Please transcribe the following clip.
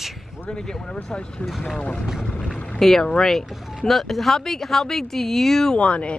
We're going to get whatever size tree Gianna wants. Yeah, right. No, how big do you want it?